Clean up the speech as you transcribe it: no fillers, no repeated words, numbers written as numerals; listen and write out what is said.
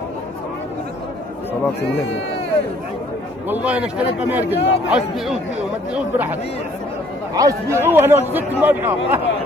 صلاة النبي. والله أنا اشتريت بما يرضي الله، عايز تبيعوه تبيعوه، ما تبيعوش براحتك. عايز تبيعوه أنا زدت ما معاه.